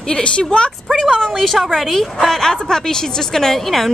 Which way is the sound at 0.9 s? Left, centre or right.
Centre.